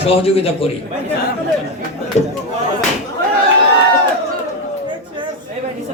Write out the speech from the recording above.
সহযোগিতা করি।